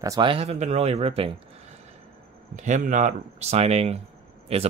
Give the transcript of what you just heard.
That's why I haven't been really ripping. Him not signing is a